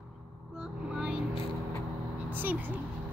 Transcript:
Rock mine. Same thing.